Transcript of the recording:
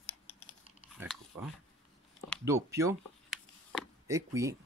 Ecco qua, doppio, e qui.